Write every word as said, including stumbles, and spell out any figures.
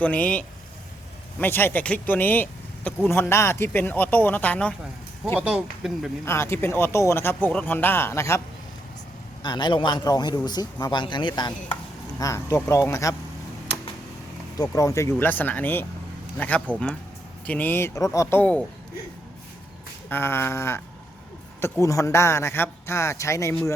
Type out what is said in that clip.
ตัวนี้ไม่ใช่แต่คลิกตัวนี้ตระกูล Honda ที่เป็นออโต้นะตาลเนาะ ใช่ครับพวกออโต้เป็นแบบนี้ อ่าที่เป็นออโต้นะครับ พวกรถ Honda นะครับ อ่าไหนลองวางกรองให้ดูสิมาวางทางนี้ตาลอ่าตัวกรองนะครับ ตัวกรองจะอยู่ลักษณะนี้นะครับผมทีนี้รถออโต้อ่าตระกูล Honda นะครับ ถ้าใช้ในเมือง